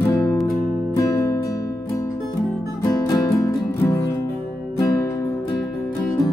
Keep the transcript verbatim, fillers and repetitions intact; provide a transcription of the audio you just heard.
(no speech)